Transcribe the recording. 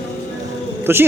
Точніше,